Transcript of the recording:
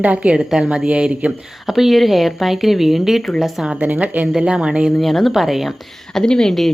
ഉണ്ടാക്കിയെടുത്താൽ മതിയായിരിക്കും. അപ്പോൾ ഈ ഒരു ഹെയർ പാക്കിന് വേണ്ടിയിട്ടുള്ള സാധനങ്ങൾ എന്തെല്ലാമാണ് എന്ന് ഞാനൊന്ന് പറയാം. അതിന് വേണ്ടി.